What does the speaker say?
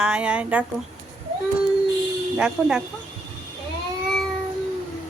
আয় আয়, ডাকো ডাকো ডাকো।